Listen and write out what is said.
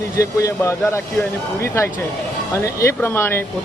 જે કોઈએ બાધા રાખી હોય એની પૂરી થાય છે અને એ પ્રમાણે.